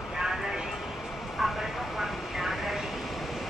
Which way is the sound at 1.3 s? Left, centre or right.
Centre.